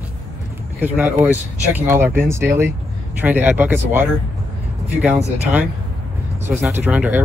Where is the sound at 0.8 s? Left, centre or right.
Centre.